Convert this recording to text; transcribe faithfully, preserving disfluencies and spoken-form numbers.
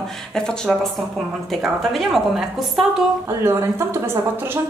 E faccio la pasta un po' mantecata. Vediamo com'è costato. Allora, intanto pesa quattrocento.